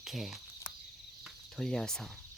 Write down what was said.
이렇게 돌려서.